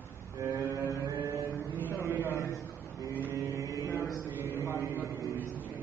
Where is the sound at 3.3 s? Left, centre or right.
Right.